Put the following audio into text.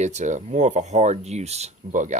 It's a more of a hard use bug out.